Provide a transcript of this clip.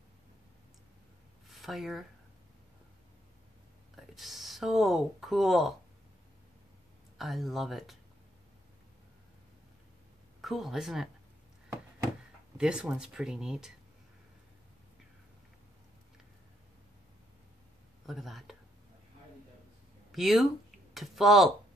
Fire. It's so cool. I love it. Cool, isn't it? This one's pretty neat. Look at that. Beautiful.